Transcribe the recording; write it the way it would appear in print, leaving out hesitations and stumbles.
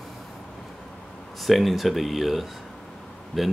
Sand inside the ears, then.